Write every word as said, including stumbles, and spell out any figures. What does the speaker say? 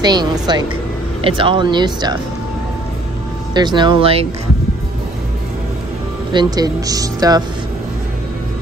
Things like it's all new stuff. There's no like vintage stuff.